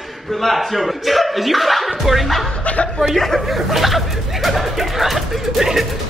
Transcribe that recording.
Relax, yo. Is you fucking recording this? Bro, you.